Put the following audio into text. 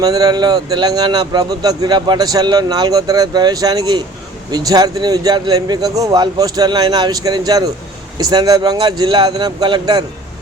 మందిరంలో తెలంగాణ ప్రభుత్వ క్రీడా పాఠశాలలో 4వ తరగతి ప్రవేశానికి విద్యార్థిని విద్యార్థుల ఎంపికకు వాల్ పోస్టర్లను ఆయన ఆవిష్కరించారు. ఈ సందర్భంగా జిల్లా అదనపు కలెక్టర్